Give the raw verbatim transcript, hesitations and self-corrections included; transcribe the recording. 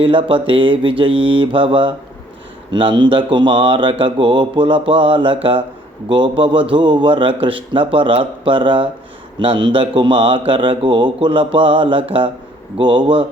శైలపతే విజయీ భవ. నందకుమారక గోకులపాలక గోపవధూవర కృష్ణ పరాత్పర నందకుమాకర గోకులపాలక గోవ.